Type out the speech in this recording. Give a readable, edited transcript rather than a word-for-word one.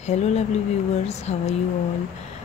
Hello lovely viewers, how are you all?